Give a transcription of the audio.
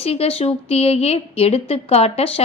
தேசிக சூக்தியையே எடுத்துக் காட்ட.